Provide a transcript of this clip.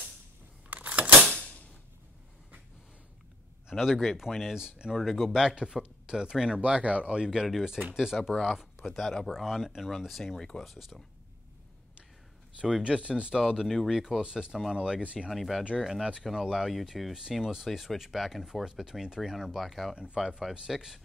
Another great point is, in order to go back to 300 Blackout, all you've got to do is take this upper off, put that upper on, and run the same recoil system. So we've just installed the new recoil system on a Legacy Honey Badger, and that's going to allow you to seamlessly switch back and forth between 300 Blackout and 5.56.